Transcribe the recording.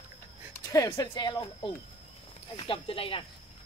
Trèo lên xe luôn. Ù, anh cầm trên đây nè.